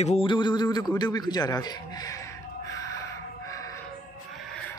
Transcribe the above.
वो उधर उधर उधर उधर उधर भी कुछ जा रहा है आगे।